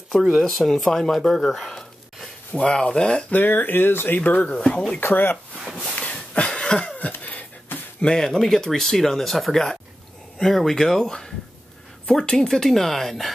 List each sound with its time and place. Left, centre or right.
0.4 s speech: centre
2.5 s speech: left
3.3 s speech: left
4.2 s speech: left
5.0 s speech: left
5.9 s a sound: left
6.3 s cough: centre
7.0 s a sound: left
8.0 s speech: centre